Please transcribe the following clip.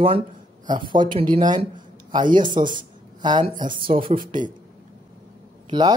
FO29, ISS and SO50.